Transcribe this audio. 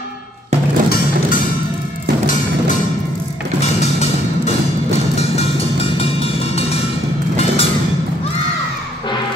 (no speech)